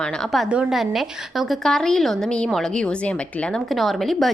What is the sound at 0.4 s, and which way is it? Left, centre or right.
Speech, centre.